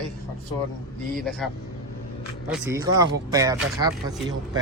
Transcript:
คอนโซลดีนะครับ ภาษีก็ 68 นะครับ ภาษี